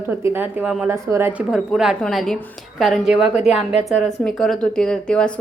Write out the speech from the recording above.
होती ना, तेव्हा मला स्वराची भरपूर आठवण आली, कारण जेव्हा कधी आंब्याचा रस मी करत होती तर तेव्हा.